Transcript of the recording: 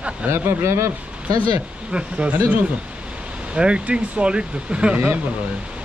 Wrap up, wrap up. ཚ་སེ། ག་འདྲ་བྱུང་སོང་། Acting solid འདུག་ཡིན་པ་རེད།